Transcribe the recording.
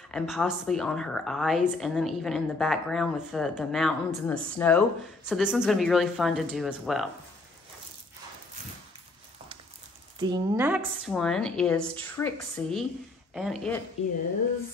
and possibly on her eyes, and then even in the background with the mountains and the snow. So this one's gonna be really fun to do as well. The next one is Trixie, and it is